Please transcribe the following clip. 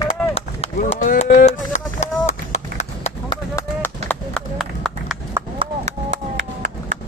ご苦労様です。